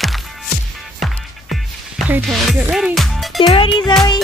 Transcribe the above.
Okay, Tori, get ready. Get ready, Zoe.